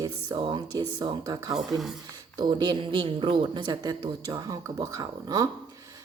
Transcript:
72 72กับเขาเป็นตัวเด่นวิ่งรูดเนาะจ้ะแต่ตัวจอเฮาก็บ่เข้าเนาะ